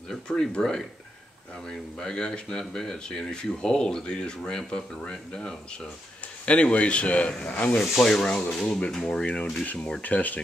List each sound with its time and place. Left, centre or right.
0.1 s speech: centre
7.9 s speech: centre
9.0 s speech: left